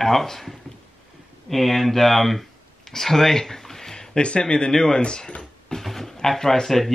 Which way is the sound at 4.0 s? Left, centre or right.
Left.